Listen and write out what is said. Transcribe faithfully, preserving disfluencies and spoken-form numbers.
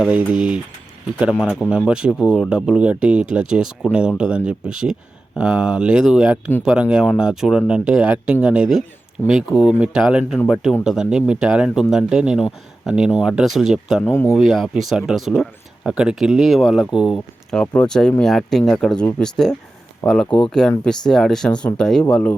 కదా ఇది ఇక్కడ మనకు మెంబర్షిప్ డబ్బులు కట్టి ఇట్లా చేసుకునేది ఉంటుందని చెప్పేసి. లేదు, యాక్టింగ్ పరంగా ఏమన్నా చూడండి అంటే యాక్టింగ్ అనేది మీకు మీ టాలెంట్ని బట్టి ఉంటుందండి. మీ టాలెంట్ ఉందంటే నేను నేను అడ్రస్సులు చెప్తాను, మూవీ ఆఫీస్ అడ్రస్సులు. అక్కడికి వెళ్ళి వాళ్ళకు అప్రోచ్ అయ్యి మీ యాక్టింగ్ అక్కడ చూపిస్తే వాళ్ళకు ఓకే అనిపిస్తే ఆడిషన్స్ ఉంటాయి. వాళ్ళు.